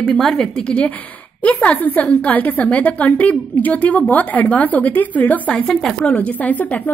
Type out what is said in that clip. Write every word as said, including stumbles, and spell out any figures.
बीमार व्यक्ति के लिए। इस शासन काल के समय the country जो थी वो बहुत एडवांस हो गई थी field of science and technology, science और टेक्नोलॉजी।